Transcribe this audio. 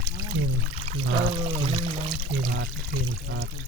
3, 3, 8, 3, 3, 8।